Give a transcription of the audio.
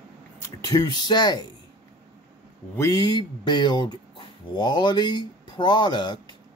To say we build quality product.